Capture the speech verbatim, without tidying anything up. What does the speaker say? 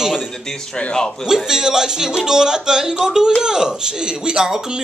Wanted the diss track off. We feel like shit. We doing our thing. You go do yours. Shit, we all community.